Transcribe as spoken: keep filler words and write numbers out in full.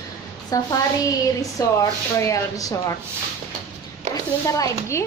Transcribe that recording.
Safari Resort, Royal Resort. Nah, sebentar lagi.